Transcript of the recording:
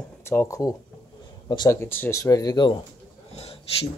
It's all cool. Looks like it's just ready to go. Shoot.